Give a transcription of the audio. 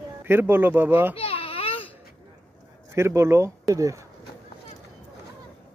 फिर बोलो बाबा, फिर बोलो। ये देख।